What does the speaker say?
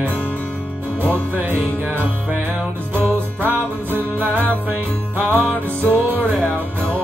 One thing I found is most problems in life ain't hard to sort out. No.